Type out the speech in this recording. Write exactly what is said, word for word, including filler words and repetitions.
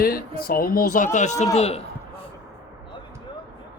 Savunma uzaklaştırdı.